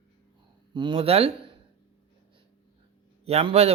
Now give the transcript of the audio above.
முதல் 80.